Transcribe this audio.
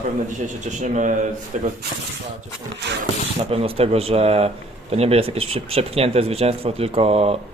Na pewno dzisiaj się cieszymy z tego zwycięstwa, cieszymy się też na pewno z tego, że to nie jest jakieś przepchnięte zwycięstwo, tylko